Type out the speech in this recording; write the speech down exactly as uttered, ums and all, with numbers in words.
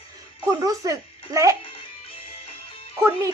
คุณรู้สึกเละ คุณมี